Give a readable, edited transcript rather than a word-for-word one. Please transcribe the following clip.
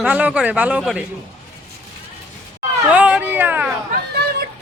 ভালো করে, ভালো করে। কোরিয়া।